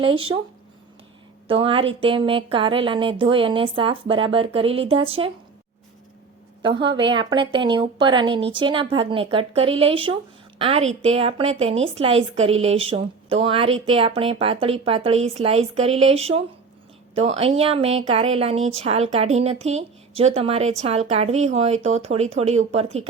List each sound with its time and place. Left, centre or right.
0.0 s speech: right
1.5 s speech: right
6.6 s speech: right